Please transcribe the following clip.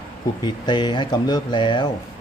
Kuppite ให้กำเริบแล้ว